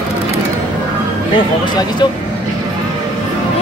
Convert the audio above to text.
Oh, fokus lagi, Cuk.